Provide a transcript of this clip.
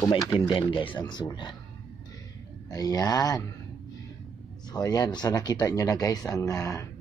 Kung maintindihan guys ang sulat. Ayan. So ayan, so nakita nyo na guys ang